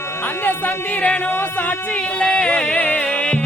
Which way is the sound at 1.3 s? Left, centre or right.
Left.